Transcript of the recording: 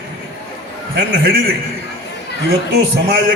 ಹೆಣ್ಣು ಹಿಡೀರಿ. ಇವತ್ತು ಸಮಾಜ.